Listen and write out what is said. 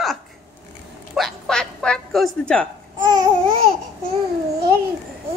Quack, quack, quack goes the duck.